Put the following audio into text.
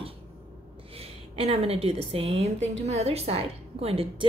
And I'm going to do the same thing to my other side. I'm going to dip